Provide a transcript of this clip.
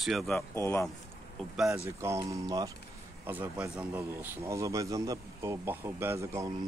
Rusiyada olan o bəzi qanunlar Azərbaycanda da olsun. Azərbaycanda bax o bəzi qanunlar.